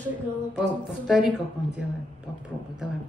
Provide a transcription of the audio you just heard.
Повтори, как он делает. Попробуй, давай.